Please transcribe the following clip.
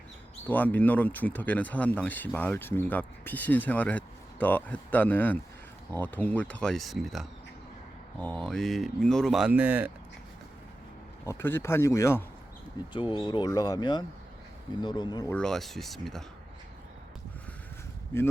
또한 민오름 중턱에는 4.3 당시 마을 주민과 피신 생활을 했다는 동굴터가 있습니다. 이 민오름 안내 표지판이고요. 이쪽으로 올라가면 민오름을 올라갈 수 있습니다.